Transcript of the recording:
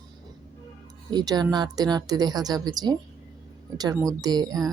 এটা নাড়তে নাড়তে দেখা যাবে যে এটার মধ্যে।